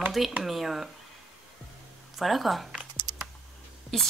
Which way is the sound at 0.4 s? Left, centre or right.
Centre.